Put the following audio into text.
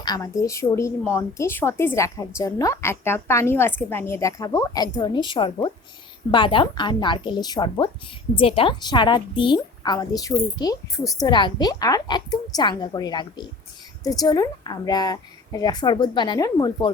আমাদের শরীর মনকে সতেজ রাখার জন্য একটা পানীয় আজকে বানিয়ে দেখাবো, এক ধরনের শরবত, বাদাম আর নারকেলের শরবত, যেটা সারা দিন আমাদের শরীরকে সুস্থ রাখবে আর একদম চাঙ্গা করে রাখবে। তো চলুন আমরা শরবত বানানোর মূল।